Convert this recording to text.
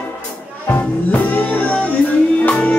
Leaving me.